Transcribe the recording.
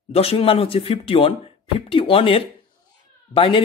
দশমিক মান হচ্ছে 51, 51-এর বাইনারি।